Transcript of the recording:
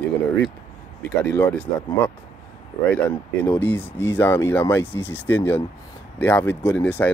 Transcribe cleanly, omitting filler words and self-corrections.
You're gonna reap, because the Lord is not mocked, right? And you know, these Elamites, these East Indian, they have it good in this.